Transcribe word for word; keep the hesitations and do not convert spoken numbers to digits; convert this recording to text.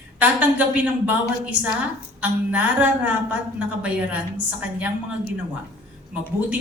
Tatanggapin ng bawat isa ang nararapat na kabayaran sa kanyang mga ginawa, mabuti.